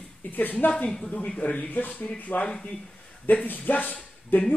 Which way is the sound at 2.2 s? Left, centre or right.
Left.